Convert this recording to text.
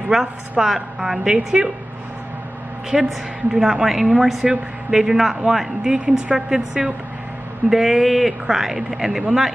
Rough spot on day two. Kids do not want any more soup. They do not want deconstructed soup. They cried and they will not